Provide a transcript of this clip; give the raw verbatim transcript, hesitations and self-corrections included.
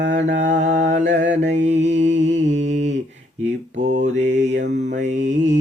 மணாளனை இப்போதே எம்மை.